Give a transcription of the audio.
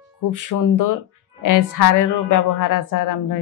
খুব সুন্দর। স্যারেরও ব্যবহার আচার আমরা।